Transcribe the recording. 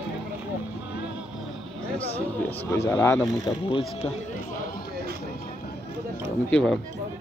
Você vê as coisas aradas, muita música. Vamos que vamos.